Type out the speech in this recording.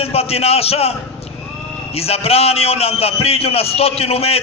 Batinaša i zabranio nam da priđu na 100 metara.